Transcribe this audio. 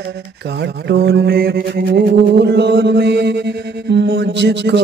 कांटों ने फूलों ने मुझको।